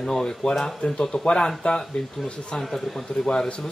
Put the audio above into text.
3840, 2160 per quanto riguarda la risoluzione.